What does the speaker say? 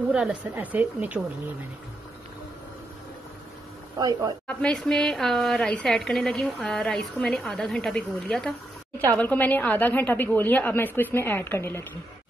पूरा लहसुन ऐसे निचोड़ लिया मैंने। और अब मैं इसमें राइस ऐड करने लगी हूँ। राइस को मैंने आधा घंटा भिगो लिया था, चावल को मैंने आधा घंटा भिगो लिया। अब मैं इसको इसमें ऐड करने लगी हूँ।